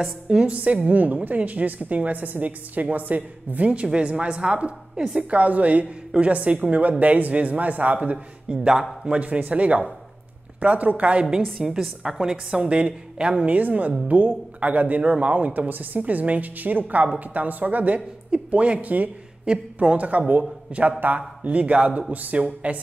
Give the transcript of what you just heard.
Um segundo. Muita gente diz que tem um SSD que chegam a ser 20 vezes mais rápido. Nesse caso aí, eu já sei que o meu é 10 vezes mais rápido e dá uma diferença legal. Para trocar é bem simples, a conexão dele é a mesma do HD normal, então você simplesmente tira o cabo que está no seu HD e põe aqui e pronto, acabou, já está ligado o seu